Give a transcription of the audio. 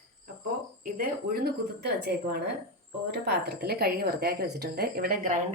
അപ്പോൾ ഇത് ഉഴുന്ന് കുതിർത്ത് വെച്ചേക്കുവാണ്. ഓരോ പാത്രത്തിൽ കഴുകി വൃത്തിയാക്കി വെച്ചിട്ടുണ്ട്. ഇവിടെ ഗ്രൈൻഡർ.